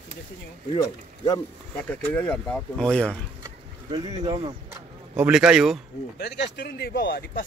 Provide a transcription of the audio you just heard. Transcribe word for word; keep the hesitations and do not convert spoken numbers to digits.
Iya, ya pakai kayu ya. Oh iya. Beli di sana. Oh, beli kayu. Berarti kasih turun di bawah, di pas.